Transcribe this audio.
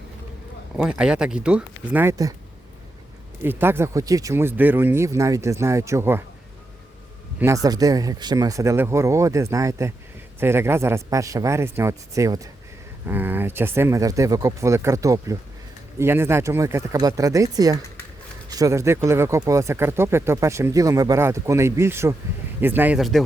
Ой, а я так йду, знаєте, і так захотів чомусь дерунів, навіть не знаю чого. У нас завжди, якщо ми садили городи, знаєте, це якраз зараз 1 вересня, от ці от часи ми завжди викопували картоплю. І я не знаю, чому якась така була традиція, що завжди, коли викопувалася картопля, то першим ділом вибирали таку найбільшу і з неї завжди.